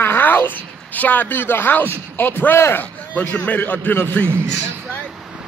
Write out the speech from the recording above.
House shall be the house of prayer, but you made it a den of thieves.